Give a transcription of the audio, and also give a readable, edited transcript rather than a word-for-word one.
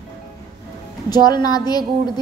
জল না দিয়ে গুড়।